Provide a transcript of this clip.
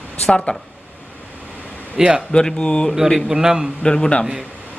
Starter. Iya. 2000 2006. 2006. Iya.